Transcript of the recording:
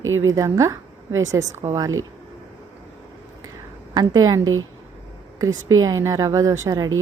ఈ విధంగా వేసేసుకోవాలి. అంతే అండి, క్రిస్పీ అయిన రవ్వ దోశ రెడీ.